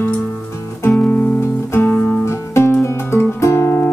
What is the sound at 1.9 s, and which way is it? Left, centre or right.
Music, left.